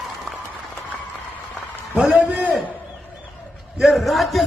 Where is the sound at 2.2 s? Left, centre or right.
Right.